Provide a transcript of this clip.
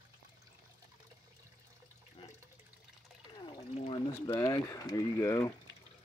One more in this bag. There you go.